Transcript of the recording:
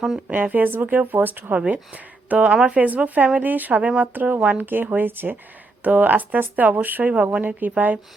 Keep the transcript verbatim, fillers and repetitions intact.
এখন ফেসবুকেও পোস্ট হবে। তো আমার ফেসবুক ফ্যামিলি সবেমাত্র ওয়ান কে হয়েছে, তো আস্তে আস্তে অবশ্যই ভগবানের কৃপায়।